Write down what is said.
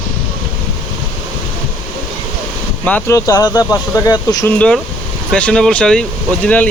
মাত্র 4500 টাকা এত সুন্দর ফ্যাশনেবল শাড়ি, অরিজিনাল।